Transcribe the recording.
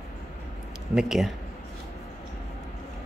Mic ya.